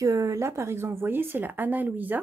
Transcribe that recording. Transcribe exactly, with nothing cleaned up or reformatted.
Euh, là, par exemple, vous voyez, c'est la Anna Luisa.